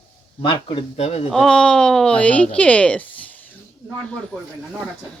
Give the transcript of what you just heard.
Mark করে দিতে হবে যে ও, এই কেস। নড়বড় করবে না, নড়াচড়া।